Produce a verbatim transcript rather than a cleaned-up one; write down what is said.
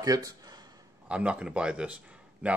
It. I'm not gonna buy this. Now,